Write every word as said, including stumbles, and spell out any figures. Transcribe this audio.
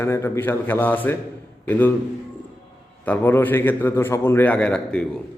এখানে একটা বিশাল খেলা আছে, কিন্তু তারপরেও সেই ক্ষেত্রে তো স্বপন রে আগায় রাখতে হইব।